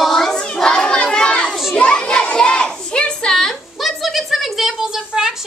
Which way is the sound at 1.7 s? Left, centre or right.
Left.